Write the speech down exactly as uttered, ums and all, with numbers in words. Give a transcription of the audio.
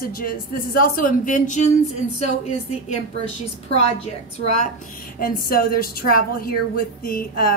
This is also inventions, and so is the Empress. She's projects, right? And so there's travel here with the uh,